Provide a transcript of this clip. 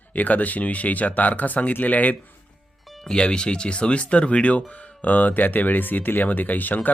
एकादशींविषयीच्या तारखा सांगितलेल्या आहेत. याविषयीचे सविस्तर व्हिडिओ त्या त्यावेळेस येतील, यामध्ये काही शंका.